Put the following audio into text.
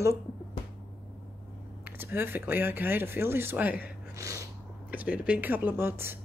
Look, it's perfectly okay to feel this way. It's been a big couple of months.